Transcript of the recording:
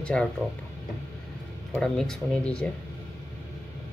4 drop. थोड़ा mix होने दीजिए।